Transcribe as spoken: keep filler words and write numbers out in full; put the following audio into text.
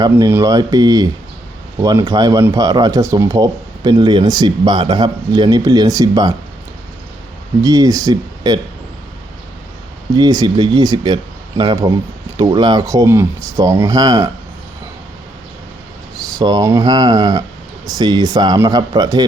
ครับหนึ่งร้อยปี วันคล้ายวันพระราชสมภพเป็นเหรียญสิบบาทนะครับ เหรียญนี้เป็นเหรียญสิบบาท ยี่สิบเอ็ด ยี่สิบหรือยี่สิบเอ็ดนะครับผมตุลาคมสองห้า สองห้าสี่สามนะครับ ประเทศ